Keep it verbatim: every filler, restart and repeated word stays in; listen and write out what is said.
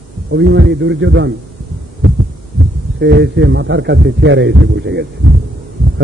অভিমানী দুর্যোধন সে এসে মাথার কাছে চেয়ারে এসে বসে গেছে।